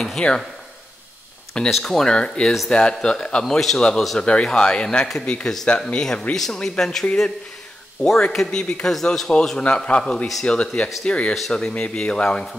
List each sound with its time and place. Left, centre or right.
0.0 s speech: centre
1.7 s a man's voice: centre
5.2 s speech: left
6.3 s a man's voice: centre